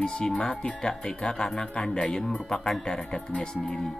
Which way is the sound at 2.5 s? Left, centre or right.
Centre.